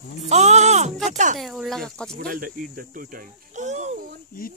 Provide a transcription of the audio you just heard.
아, 같은데 올라갔거든요. Crocodile eat the tortoise.